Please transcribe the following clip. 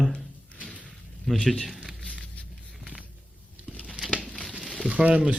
Значить, пихаємо.